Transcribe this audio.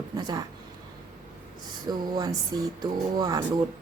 นะจ๊ะ ส่วนสี่ตัวหลุด